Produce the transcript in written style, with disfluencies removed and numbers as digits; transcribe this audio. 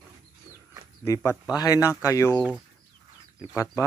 Lipat bahay na kayo. Lipat bahay.